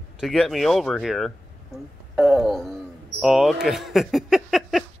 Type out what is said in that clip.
To get me over here. Oh, okay.